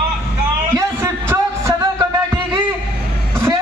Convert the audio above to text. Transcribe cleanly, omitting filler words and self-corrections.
ये शिव चौक सदर कमेटी की।